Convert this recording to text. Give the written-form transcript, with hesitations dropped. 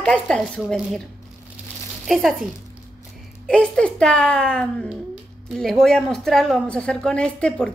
Acá está el souvenir. Es así. Este está, les voy a mostrar, lo vamos a hacer con este porque